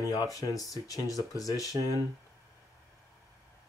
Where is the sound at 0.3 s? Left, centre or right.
Left.